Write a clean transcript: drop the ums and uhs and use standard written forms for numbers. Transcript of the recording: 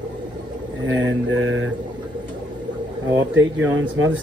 And I'll update you on some other